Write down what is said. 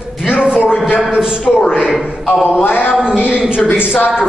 Beautiful redemptive story of a lamb needing to be sacrificed.